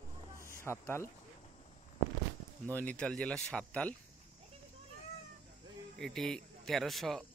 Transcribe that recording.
সাততাল, নৈনিতাল জেলার সাততাল। এটি 1300।